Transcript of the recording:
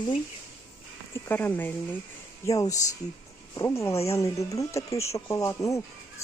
І карамельний. Я ось і пробувала, я не люблю такий шоколад. Ну,